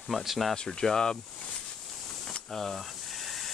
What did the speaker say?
Much nicer job.